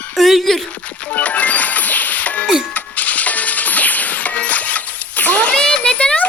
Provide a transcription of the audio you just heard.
Öldür. Abi neden?